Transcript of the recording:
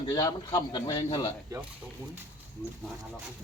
กะยามันค้ำกันไว้จั่งซั่นล่ะ เดี๋ยวต้องหมุน หาล็อก